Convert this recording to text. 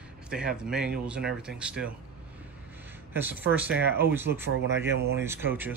If they have the manuals and everything still. That's the first thing I always look for when I get one of these coaches.